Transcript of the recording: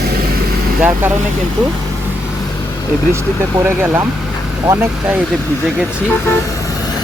যার কারণে কিন্তু এই বৃষ্টিতে পড়ে গেলাম, অনেকটাই এই যে ভিজে গেছি।